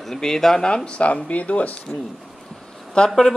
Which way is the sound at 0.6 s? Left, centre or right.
Left.